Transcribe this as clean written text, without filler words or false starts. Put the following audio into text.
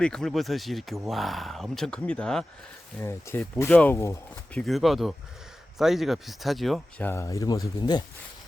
그물버섯이 이렇게 와 엄청 큽니다. 예, 제 모자하고 비교해봐도 사이즈가 비슷하지요. 자, 이런 모습인데.